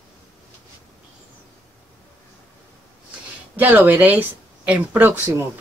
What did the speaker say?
Ya lo veréis en próximo.